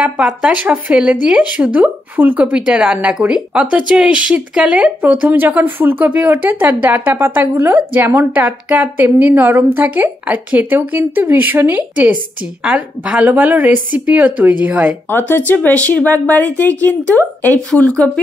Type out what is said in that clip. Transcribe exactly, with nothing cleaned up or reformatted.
পাতা সব ফেলে দিয়ে শুধু ফুলকপিটা রান্না করি। অথচ এই শীতকালে প্রথম যখন ফুলকপি ওঠে তার ডাঁটা পাতাগুলো যেমন টাটকা তেমনি নরম থাকে, আর খেতেও কিন্তু ভীষণই টেস্টি, আর ভালো ভালো রেসিপিও তৈরি হয়। অথচ বেশিরভাগ বাড়িতেই কিন্তু এই ফুলকপি।